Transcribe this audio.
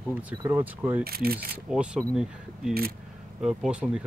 Republici Hrvatskoj iz osobnih i poslovnih.